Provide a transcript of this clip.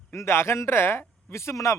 இந்த அகன்ற விசும்புனா.